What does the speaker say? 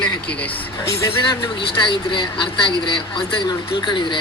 ಹಾಕಿ guys. ಈ webinar ನಿಮ್ಗೆ ಇಷ್ಟ ಆಗಿದ್ರೆ, ಅರ್ಥ ಆಗಿದ್ರೆ, ಹೊಸದಾಗಿ ನಾವು ತಿಳ್ಕೊಂಡಿದ್ರೆ.